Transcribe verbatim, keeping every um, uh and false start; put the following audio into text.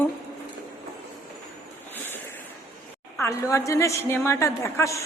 আল্লু অর্জুনের সিনেমাটা দেখা।